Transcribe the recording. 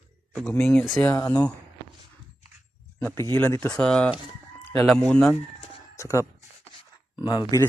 Pag humingi siya, ano, napigilan dito sa lalamunan, saka mabilis.